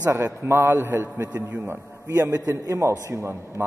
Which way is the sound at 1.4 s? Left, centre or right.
Right.